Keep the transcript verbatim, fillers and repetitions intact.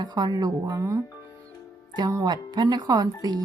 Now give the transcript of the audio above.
นครหลวง จังหวัดพระนครศรี